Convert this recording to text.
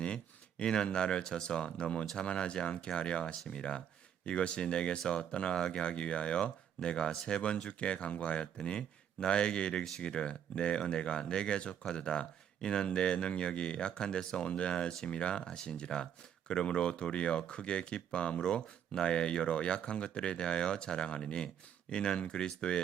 이는 나를 쳐서 너무 자만하지 않게 하려 하심이라. 이것이 내게서 떠나가게 하기 위하여 내가 세 번 주께 간구하였더니 나에게 이르시기를 내 은혜가 네게 족하도다. 이는 내 능력이 약한 데서 온전하심이라 하신지라. 그러므로 도리어 크게 기뻐함으로 나의 여러 약한 것들에 대하여 자랑하리니 이는 그리스도의